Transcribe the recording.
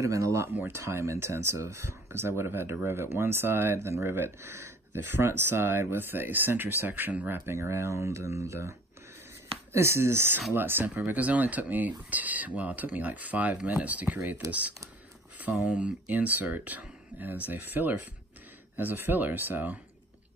Would have been a lot more time intensive because I would have had to rivet one side, then rivet the front side with a center section wrapping around, and this is a lot simpler because it only took me, well, it took me like 5 minutes to create this foam insert as a filler, so.